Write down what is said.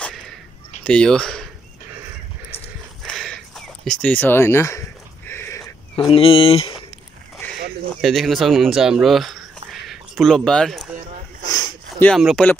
त्यही हो, यस्तै छ होइन। अनि त्यहाँ देख्न सक्नुहुन्छ हाम्रो पुलअप बार। यो हाम्रो पहिला।